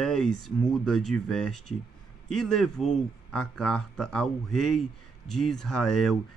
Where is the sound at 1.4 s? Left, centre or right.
Left.